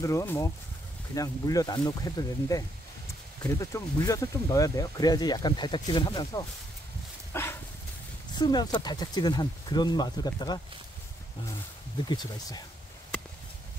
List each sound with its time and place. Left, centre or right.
0.0 s speech: centre
7.3 s dog: centre
8.4 s speech: centre
12.1 s speech: centre